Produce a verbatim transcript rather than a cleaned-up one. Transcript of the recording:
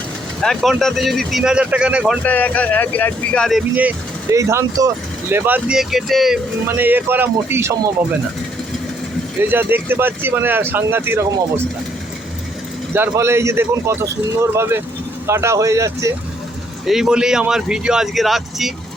এক ঘন্টাতে যদি তিন হাজার টাকা নেয়, ঘন্টায় এক এক এক বিঘা। আর এমনি এই ধান তো লেবার দিয়ে কেটে মানে এ করা মোটেই সম্ভব হবে না। এই যা দেখতে পাচ্ছি মানে সাংঘাতিক রকম অবস্থা, যার ফলে এই যে দেখুন কত সুন্দরভাবে কাটা হয়ে যাচ্ছে। এই বলেই আমার ভিডিও আজকে রাখছি।